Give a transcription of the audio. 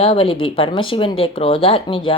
പരമശിവന്റെ ക്രോധാഗ്നി.